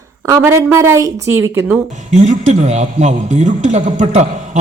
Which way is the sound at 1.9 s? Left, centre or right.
Right.